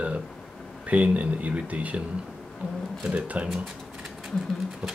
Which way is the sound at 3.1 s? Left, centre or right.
Right.